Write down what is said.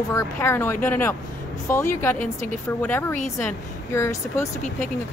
Over paranoid. No, no, no. Follow your gut instinct. If for whatever reason you're supposed to be picking a